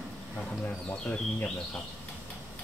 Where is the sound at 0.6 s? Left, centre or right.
Left.